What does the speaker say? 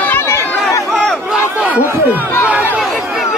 Ok.